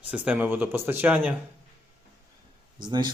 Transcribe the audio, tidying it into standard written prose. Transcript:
Системи водопостачання. Знайшли.